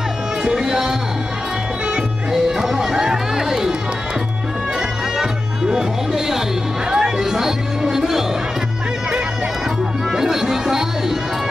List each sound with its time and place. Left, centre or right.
0.4 s speech: centre
2.3 s music: centre
4.7 s music: centre
10.1 s music: centre